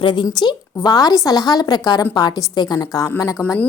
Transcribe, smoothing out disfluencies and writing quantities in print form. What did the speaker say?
వారి సలహాల ప్రకారం పాటిస్తే కనుక మనకు మంచి.